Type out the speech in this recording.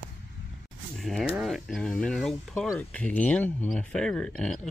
Alright, I'm in an old park again, my favorite. And it